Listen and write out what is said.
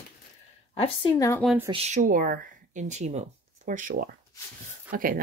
I've seen that one for sure in Temu. For sure. Okay,